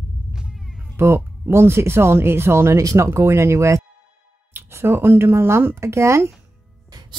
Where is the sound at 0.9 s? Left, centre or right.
Right.